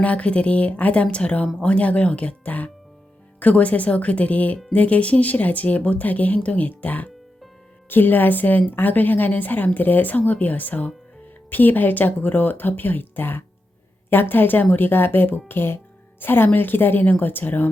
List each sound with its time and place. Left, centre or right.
0.0 s speech: left